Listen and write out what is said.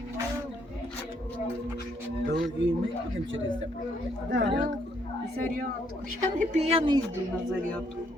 То і ми будемо через це проходити. Да. Зарядку. Зарядку. Я не йду на зарядку.